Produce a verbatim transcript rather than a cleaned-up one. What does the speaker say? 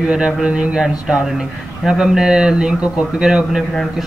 Your referral link and start earning. यहाँ पे हमने लिंक को कॉपी करें, अपने फ्रेंड को।